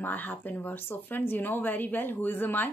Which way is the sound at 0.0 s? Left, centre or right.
Left.